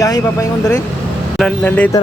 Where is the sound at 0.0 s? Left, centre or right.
Centre.